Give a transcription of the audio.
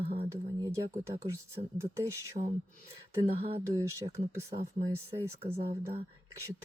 Нагадування. Я дякую також за те, що ти нагадуєш, як написав Мойсей, сказав, да, якщо ти